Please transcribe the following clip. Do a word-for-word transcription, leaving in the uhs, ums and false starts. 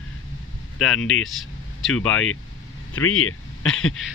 Than this two by three.